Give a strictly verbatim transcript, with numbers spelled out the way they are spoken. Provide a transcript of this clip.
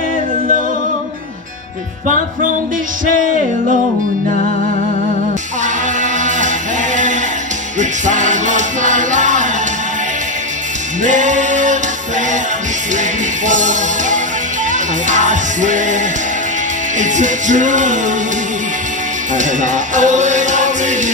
Hello, we're far from the shallow now. I had the time of my life, never felt this way before. And I swear it's the truth, and I owe it all to you.